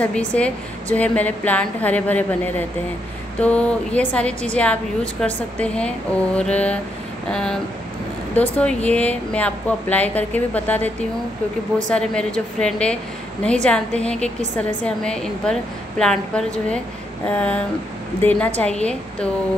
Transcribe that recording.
सभी से जो है मेरे प्लांट हरे भरे बने रहते हैं। तो ये सारी चीज़ें आप यूज कर सकते हैं। और दोस्तों ये मैं आपको अप्लाई करके भी बता देती हूँ, क्योंकि बहुत सारे मेरे जो फ्रेंड है नहीं जानते हैं कि किस तरह से हमें इन पर प्लांट पर जो है देना चाहिए। तो।